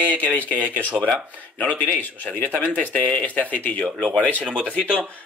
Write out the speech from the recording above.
Que veis que sobra, no lo tiréis, o sea, directamente este aceitillo lo guardéis en un botecito.